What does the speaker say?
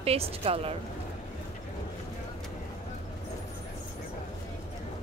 Paste colour.